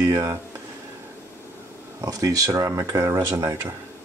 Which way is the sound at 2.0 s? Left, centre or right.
Right.